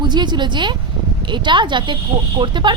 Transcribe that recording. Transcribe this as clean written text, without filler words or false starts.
বুঝিয়েছিল যে এটা যাতে করতে পারবে।